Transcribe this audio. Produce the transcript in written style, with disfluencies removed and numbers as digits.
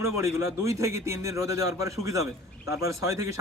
বড়িগুলো 2 থেকে 3 দিন রোদে দেওয়ার পরে শুকিয়ে যাবে। তারপরে 6 থেকে